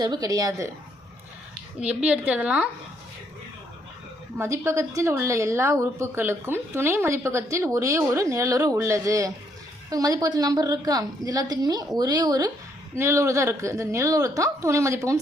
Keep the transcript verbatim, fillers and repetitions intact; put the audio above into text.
சார்பு கிடையாது. இது எப்படி எடுத்து எழுதலாம்? மதிப்பகத்தில் உள்ள எல்லா உறுப்புகளுக்கும் துணை மதிப்பகத்தில் ஒரே ஒரு நிரலுரு உள்ளது. இப்போ மதிப்பகத்தில் நம்பர் இருக்கா? இது எல்லாத்துக்குமே ஒரே ஒரு நிரலுரு தான் இருக்குது. இந்த நிரலுரு தான் துணை மதிப்பகம்.